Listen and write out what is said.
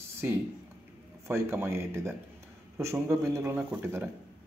C 5, 8 ಇದೆ. So ಶೃಂಗ ಬಿಂದುಗಳನ್ನು ಕೊಟ್ಟಿದ್ದಾರೆ.